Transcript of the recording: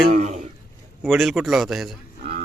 वडील कुठला होता ह्याचा?